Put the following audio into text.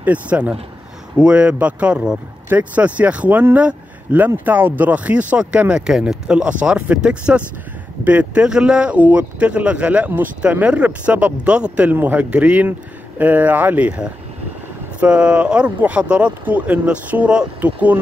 السنة. وبكرر، تكساس يا اخوانا لم تعد رخيصة كما كانت. الأسعار في تكساس بتغلى وبتغلى غلاء مستمر بسبب ضغط المهاجرين عليها. فأرجو حضراتكم أن الصورة تكون.